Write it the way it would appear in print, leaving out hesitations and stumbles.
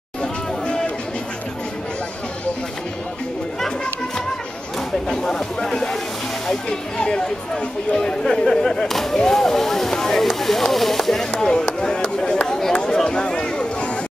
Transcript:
Remember, ladies, I take female tips too for your entertainment.